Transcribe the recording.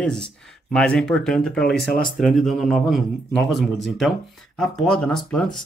Mas é importante para ela ir se alastrando e dando novas mudas. Então, a poda nas plantas.